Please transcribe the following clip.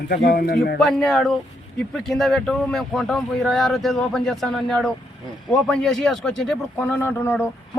ఇప్పు అన్నాడు, ఇప్పు కింద పెట్టు మేము కొంటాం, 26వ తేదీ ఓపెన్ చేస్తాను అన్నాడు. ఓపెన్ చేసి వేసుకొచ్చింటే ఇప్పుడు కొనను అంటున్నాడు.